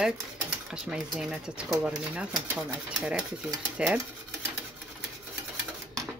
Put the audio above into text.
مابقاش مايزينا تتكور لينا، تنبقاو مع التحراك حتى تيختار.